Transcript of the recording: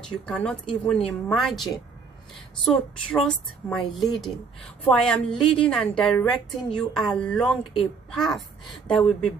You cannot even imagine. So trust my leading, for I am leading and directing you along a path that will be